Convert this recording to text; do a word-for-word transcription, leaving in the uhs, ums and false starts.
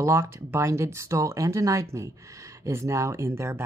Blocked, binded, stole, and denied me is now in their